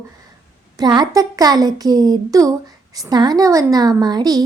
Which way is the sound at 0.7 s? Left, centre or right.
Right.